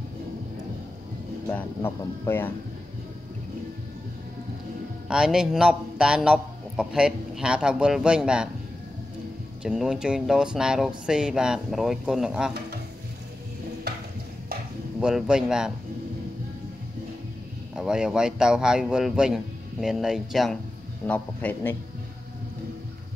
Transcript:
បាទ ណប់រំពះហើយនេះណប់តែណប់ប្រភេទហៅថាវិលវិញបាទ ចំនួនជួញដូរស្នេហ៍រកស៊ីបាទ 100 គុណទាំងអស់វិលវិញបាទ អ្វីអ្វីទៅហើយវិលវិញ មានន័យអញ្ចឹងណប់ប្រភេទនេះ។